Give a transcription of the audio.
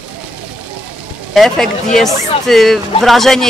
Efekt jest, wrażenie.